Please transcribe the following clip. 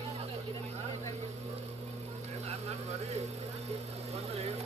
I'm not worried.